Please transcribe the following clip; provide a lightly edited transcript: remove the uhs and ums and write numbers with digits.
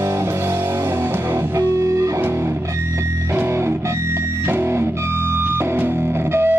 (no speech)